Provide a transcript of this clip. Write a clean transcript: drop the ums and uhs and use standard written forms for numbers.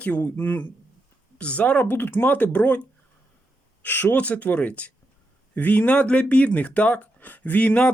Зараз будуть мати бронь. Що це твориться? Війна для бідних, так? Війна.